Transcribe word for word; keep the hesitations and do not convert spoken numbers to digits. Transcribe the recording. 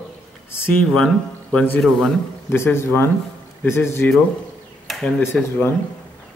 C one, one zero one, this is one, this is zero, and this is one.